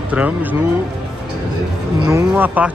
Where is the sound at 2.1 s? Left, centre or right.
Centre.